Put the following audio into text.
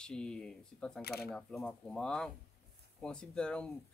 Și situația în care ne aflăm acum, considerăm.